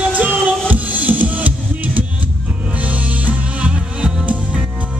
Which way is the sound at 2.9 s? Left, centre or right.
Right.